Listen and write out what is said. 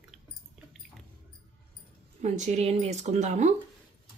Manchurian వేసుకుందాము.